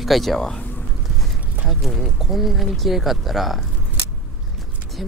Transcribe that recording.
ピカイチやわ。多分こんなに綺麗かったら手